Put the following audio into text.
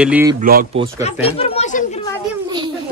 Daily blog post करते हैं। Promotion करवा दी हमने।